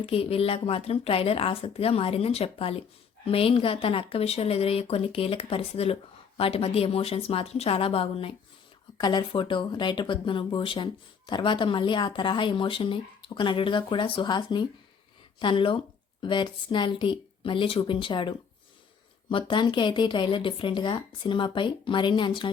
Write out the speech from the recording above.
వెళ్ళాక మాత్రం ట్రైలర్ ఆసక్తిగా మారిందని చెప్పాలి. మెయిన్గా తన అక్క విషయంలో ఎదురయ్యే కొన్ని కీలక పరిస్థితులు, వాటి మధ్య ఎమోషన్స్ మాత్రం చాలా బాగున్నాయి. Colour photo, writer Padmabhushan తర్వాత మళ్ళీ ఆ తరహా ఎమోషన్ని ఒక నటుడిగా కూడా సుహాస్ని తనలో వెర్సనాలిటీ మళ్ళీ చూపించాడు. మొత్తానికి అయితే ఈ ట్రైలర్ డిఫరెంట్గా సినిమాపై మరిన్ని అంచనాలు.